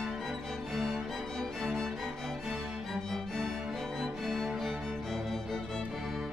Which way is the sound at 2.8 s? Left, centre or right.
Centre.